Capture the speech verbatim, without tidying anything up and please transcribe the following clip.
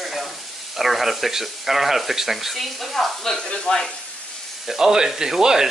There we go. I don't know how to fix it. I don't know how to fix things. See, look how, look, it was white. Oh, it, it was.